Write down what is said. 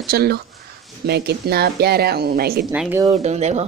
चलो, मैं कितना प्यारा हूँ, मैं कितना क्यूट हूँ, देखो।